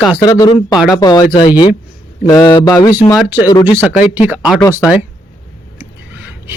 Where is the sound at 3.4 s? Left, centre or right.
Centre.